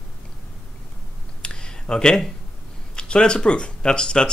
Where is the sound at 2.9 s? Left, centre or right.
Centre.